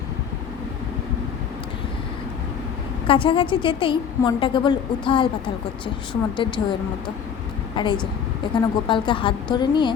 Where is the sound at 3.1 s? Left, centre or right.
Left.